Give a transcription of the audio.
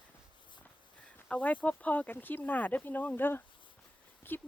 เอาไว้พบพ้อกันคลิปหน้าเด้อพี่น้องเด้อ คลิป